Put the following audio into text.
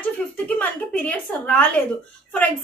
5th కి మనకి periods రాలేదు. ఫర్